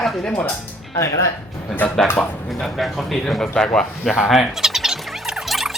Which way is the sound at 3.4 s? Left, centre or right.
Centre.